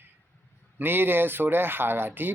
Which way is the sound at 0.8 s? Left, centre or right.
Right.